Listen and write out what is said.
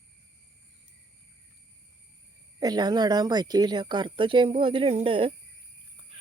എല്ലാം നടാൻ പറ്റിയില്ല. കറുത്ത ചേമ്പും അതിലുണ്ട്.